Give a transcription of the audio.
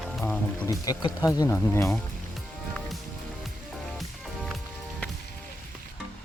아, 물이 깨끗하진 않네요.